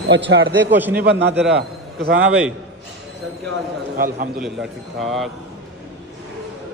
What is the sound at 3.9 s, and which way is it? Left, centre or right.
Speech, right.